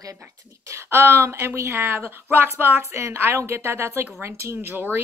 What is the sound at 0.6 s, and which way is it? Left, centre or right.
Speech, right.